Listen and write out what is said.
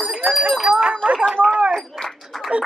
More, more, more.